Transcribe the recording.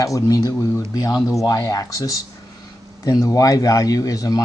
That would mean that we would be on the y-axis. Then the y value is a